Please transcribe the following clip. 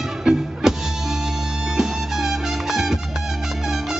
(no speech)